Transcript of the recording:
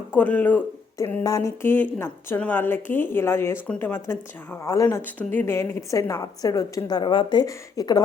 ఆకుకూరలు తినడానికి నచ్చని వాళ్ళకి ఇలా చేసుకుంటే మాత్రం చాలా నచ్చుతుంది. నేను ఇటు side north side వచ్చిన తర్వాతే ఇక్కడ.